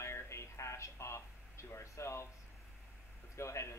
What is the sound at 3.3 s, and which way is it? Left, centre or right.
Speech, left.